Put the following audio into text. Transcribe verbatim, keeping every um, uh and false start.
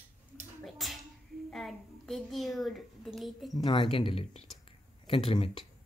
Wait. Uh, did you delete it? No, I can delete it. It's okay. I can trim it.